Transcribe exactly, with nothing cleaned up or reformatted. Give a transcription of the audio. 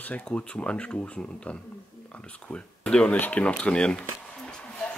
Prosecco zum Anstoßen und dann alles cool. Leo und ich gehen noch trainieren.